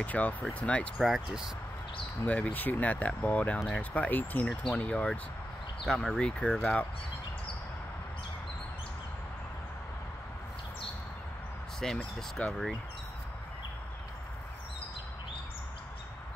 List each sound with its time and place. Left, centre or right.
0.0 s speech: centre
0.9 s speech: centre
2.2 s speech: centre
4.5 s speech: centre
4.8 s speech: centre
11.8 s speech: centre